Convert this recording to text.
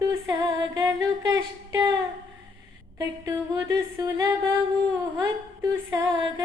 ಸಾಗಲು ಕಷ್ಟ, ಕಟ್ಟುವುದು ಸುಲಭವು ಹೊತ್ತು ಸಾಗಲು.